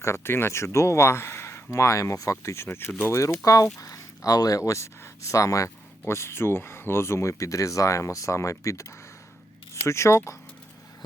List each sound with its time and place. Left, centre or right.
0.0 s speech: left